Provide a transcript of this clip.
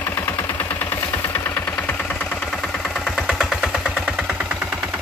(no speech)